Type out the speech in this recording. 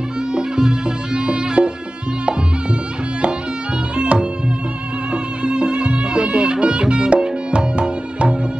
(no speech)